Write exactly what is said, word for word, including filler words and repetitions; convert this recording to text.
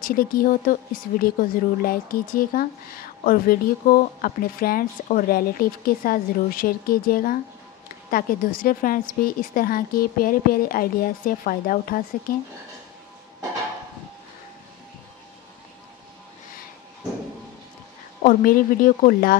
अच्छी लगी हो तो इस वीडियो को ज़रूर लाइक कीजिएगा और वीडियो को अपने फ्रेंड्स और रिलेटिव के साथ ज़रूर शेयर कीजिएगा ताकि दूसरे फ्रेंड्स भी इस तरह के प्यारे प्यारे आइडियाज़ से फ़ायदा उठा सकें। और मेरी वीडियो को लास्ट।